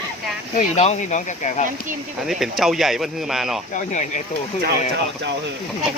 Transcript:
เฮ้ย น้อง พี่น้องแก่ๆ ครับ น้ำจิ้มที่ อันนี้เป๋นเจ้าใหญ่เปิ้นหื้อมาเนาะ เจ้าใหญ่ในตัว เจ้า เจ้า เจ้า เออ